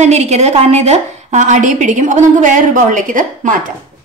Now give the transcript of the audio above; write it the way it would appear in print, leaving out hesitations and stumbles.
തന്നെ ഇരിക്കരുത്, കാരണം ഇത് അടിയിൽ പിടിക്കും. അപ്പൊ നമുക്ക് വേറൊരു ബൗളിലേക്ക് ഇത് മാറ്റാം.